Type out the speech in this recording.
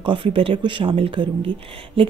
Coffee batter को शामिल करूँगी। लेकिन।